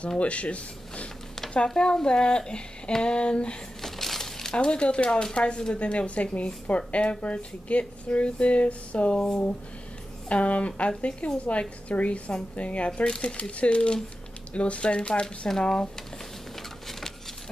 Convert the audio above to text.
Wishes. So I found that, and I would go through all the prices, but then it would take me forever to get through this. So I think it was like 3 something. Yeah, $3.62. It was 75% off.